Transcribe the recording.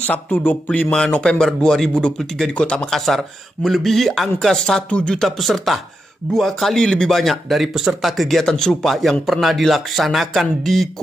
Sabtu 25 November 2023 di Kota Makassar melebihi angka 1 juta peserta, dua kali lebih banyak dari peserta kegiatan serupa yang pernah dilaksanakan di